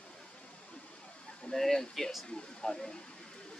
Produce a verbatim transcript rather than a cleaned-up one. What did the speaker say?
Đây là chia sẻ.